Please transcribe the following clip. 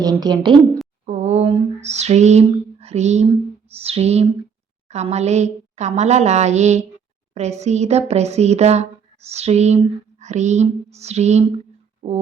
ఏంటి అంటే ఓం శ్రీం హ్రీం శ్రీం కమలే కమలలాయే ప్రసీద ప్రసీద శ్రీం హ్రీం శ్రీం.